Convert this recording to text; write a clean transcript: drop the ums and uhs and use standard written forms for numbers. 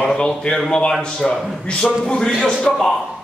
Del terme avança i se'n podria escapar.